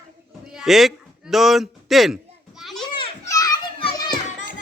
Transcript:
1, 2, 3.